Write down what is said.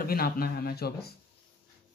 भी नापना है हमें 24।